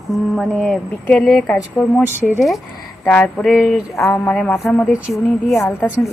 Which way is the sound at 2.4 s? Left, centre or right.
Centre.